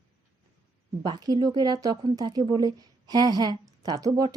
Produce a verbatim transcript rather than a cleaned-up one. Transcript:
বাকি লোকেরা তখন তাকে বলে, হ্যাঁ হ্যাঁ, তা তো বটে।